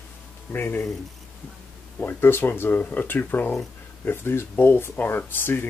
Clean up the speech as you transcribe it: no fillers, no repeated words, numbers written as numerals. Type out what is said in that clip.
Meaning, like this one's a two-prong. If these both aren't seating